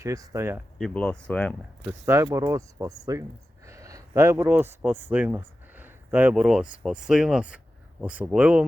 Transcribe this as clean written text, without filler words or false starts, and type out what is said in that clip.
Чистая і благословенна. Христа Бо спаси нас, та Бо спаси нас, та Бо спаси нас, особливо.